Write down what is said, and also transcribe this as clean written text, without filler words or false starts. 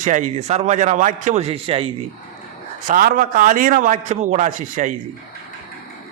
ఇది సర్వజన వాక్యము శిష్య ఇది, సార్వకాలీన వాక్యము కూడా శిష్య ఇది.